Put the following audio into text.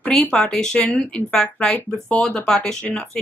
Pre-partition, in fact, right before the partition of